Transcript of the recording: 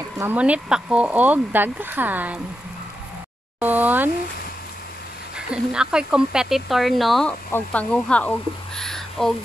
Mamunit pa ko og daghan. On na ako'y competitor, no, og panguha og.